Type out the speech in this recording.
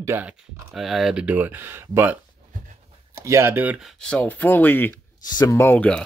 Dak. I had to do it. But yeah, dude. So fully Simoga.